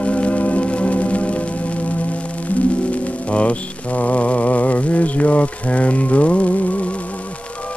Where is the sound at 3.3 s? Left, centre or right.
Left.